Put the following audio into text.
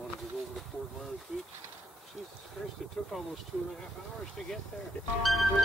Wanted to go over to Fort Myers Beach. Jesus Christ, it took almost 2.5 hours to get there.